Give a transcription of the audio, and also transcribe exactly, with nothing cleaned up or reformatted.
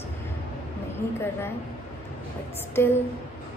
नहीं कर रहा है, बट स्टिल।